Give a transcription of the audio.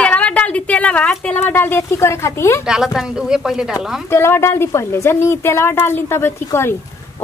तेलवा डाल दी, तेलवा तेलवा डाल दी अथी करे खातिर। डालत तनी, उहे पहिले डालम। तेलवा डाल दी पहिले जनी, तेलवा डाल दी तब अथी करी।